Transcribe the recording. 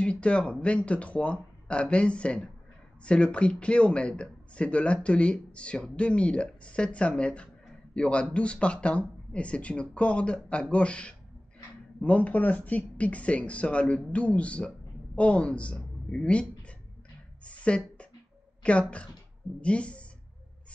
18h23 à Vincennes. C'est le prix Cléomède. C'est de l'attelé sur 2700 mètres. Il y aura 12 partants et c'est une corde à gauche. Mon pronostic Pick 5 sera le 12, 11, 8, 7, 4, 10,